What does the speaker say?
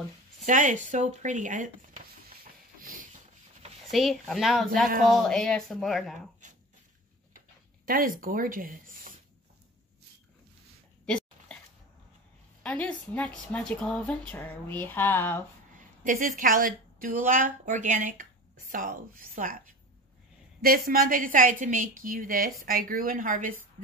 That is so pretty. See, I'm now Zach Hall ASMR now. That is gorgeous. And this next magical adventure we have. This is Calendula Organic Salve Slab. This month I decided to make you this. I grew and harvested.